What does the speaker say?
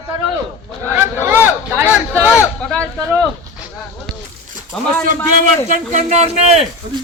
કરો, ટાઈમસર પગાર કરો. અસભ્ય વર્તન કરનારને.